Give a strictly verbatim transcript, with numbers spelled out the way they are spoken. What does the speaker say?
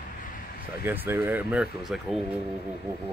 So I guess they America was like, oh, oh, oh, oh, oh,